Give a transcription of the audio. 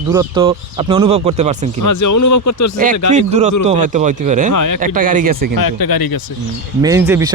দূরত্ব আপনি অনুভব করতে পারছেন কিনা? হ্যাঁ, যে অনুভব করতে পারছি। 1 ফিট দূরত্ব হয়তো হইতে পারে। হ্যাঁ, একটা গাড়ি গেছে কিন্তু। হ্যাঁ, একটা গাড়ি গেছে। মেইন যে বিষয়।